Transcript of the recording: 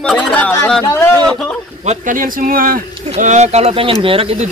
Berak aja lu. Buat kalian semua, kalau pengen berak itu.